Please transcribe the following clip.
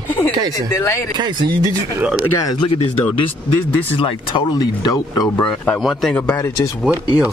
Kason, Kason, you did you guys look at this though. This is like totally dope though, bro. Like one thing about it, just what if?